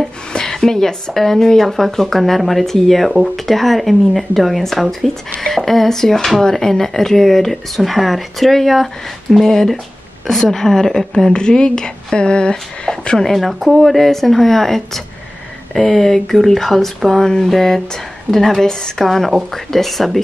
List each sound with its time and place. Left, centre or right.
0.0 s a sound: left
0.5 s speech: centre
11.3 s speech: left
12.9 s a sound: centre
13.2 s speech: centre
13.5 s speech: centre
13.7 s speech: centre
18.7 s speech: left
19.0 s speech: centre